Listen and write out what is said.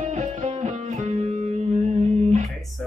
Okay, so.